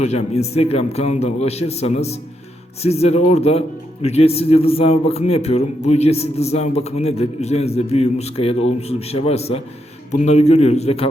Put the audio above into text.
Hocam Instagram kanalından ulaşırsanız sizlere orada ücretsiz yıldızname bakımı yapıyorum. Bu ücretsiz yıldızname bakımı nedir? Üzerinizde büyü, muska ya da olumsuz bir şey varsa bunları görüyoruz ve